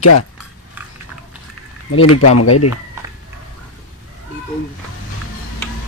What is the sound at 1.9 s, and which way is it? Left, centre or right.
Speech, left.